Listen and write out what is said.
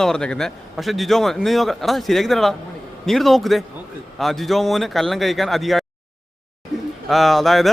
പറഞ്ഞേക്കുന്നത്. പക്ഷെ ജിജോ മോൻ നീ നോക്ക, എടാ ശരിയാക്കി തരടാ, നീ ഇങ്ങോട്ട് നോക്കുതേ. ആ ജിജോ മോന് കല്യാണം കഴിക്കാൻ അധികം, അതായത്.